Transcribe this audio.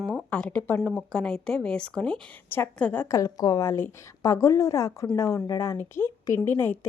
అరటిపండు ముక్కనైతే వేసుకొని చక్కగా కలుపుకోవాలి. పగుళ్ళు రాకుండా ఉండడానికి పిండినైతే.